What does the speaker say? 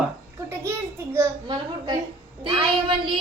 कुठं गेलती ग? मला कुठं काय, ती म्हणली.